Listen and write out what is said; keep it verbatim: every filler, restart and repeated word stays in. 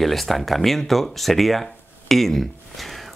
Y el estancamiento sería yin.